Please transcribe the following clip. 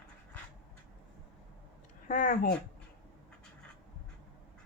56